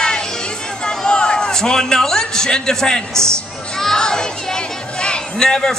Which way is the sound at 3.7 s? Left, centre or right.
Centre.